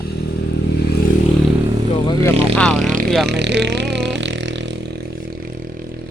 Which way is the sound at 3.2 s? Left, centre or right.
Right.